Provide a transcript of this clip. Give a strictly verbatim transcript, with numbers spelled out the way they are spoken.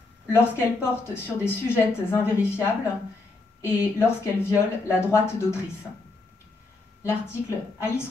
Lorsqu'elles portent sur des sujets invérifiables et lorsqu'elles violent la droite d'autrice. L'article Alice.